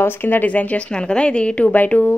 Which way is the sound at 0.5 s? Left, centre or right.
Left.